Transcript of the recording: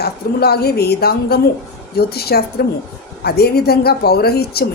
శాస్త్రములాగే వేదాంగము జ్యోతిష్ శాస్త్రము. అదేవిధంగా పౌరోహిత్యము.